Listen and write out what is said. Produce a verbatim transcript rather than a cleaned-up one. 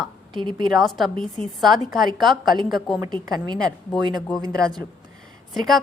TDP రాష్ట్ర BC సాధికారిక Kalinga కోమటి convener Boina Govindarajulu. Srikakulam.